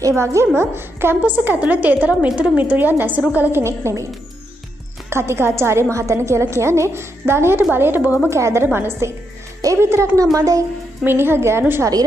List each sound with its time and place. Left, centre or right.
0.0 s a woman's voice: right
3.6 s a woman's voice: right
5.1 s a woman's voice: right
8.3 s a woman's voice: right
10.3 s speech: right
11.1 s a woman's voice: right